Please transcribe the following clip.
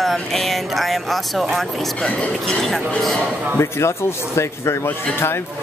And I am also on Facebook, Micki Lee Knuckles. Micki Knuckles, thank you very much for your time.